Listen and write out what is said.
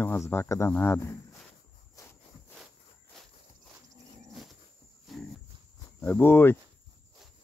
Umas vacas danadas. É boi.